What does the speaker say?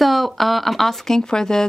So I'm asking for the